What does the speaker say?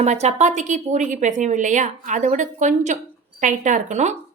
நம்ம சப்பாத்திக்கு பூரிக்கு பிசையும் இல்லையா, அதை விட கொஞ்சம் டைட்டாக இருக்கணும்.